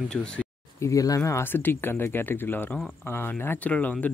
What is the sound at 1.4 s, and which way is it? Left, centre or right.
Speech, left.